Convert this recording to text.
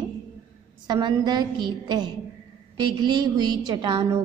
समंदर की तह पिघली हुई चट्टानों।